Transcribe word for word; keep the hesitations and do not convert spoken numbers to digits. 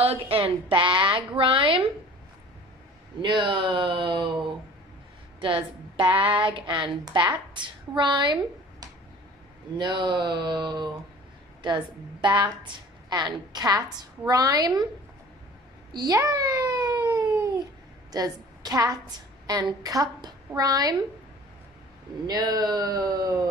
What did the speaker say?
And bag rhyme? No. Does bag and bat rhyme? No. Does bat and cat rhyme? Yay! Does cat and cup rhyme? No.